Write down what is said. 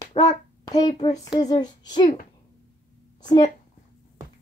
Rock, paper, scissors, shoot. Snip.